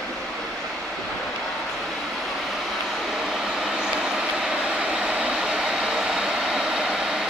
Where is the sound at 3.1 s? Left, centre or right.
Centre.